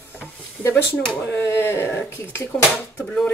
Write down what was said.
دابا شنو كي قلت لكم غنرطب.